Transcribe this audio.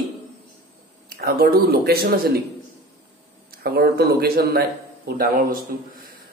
সাগৰটো location আছে নেকি? সাগৰতো location নাই, বহুত ডাঙৰ বস্তু।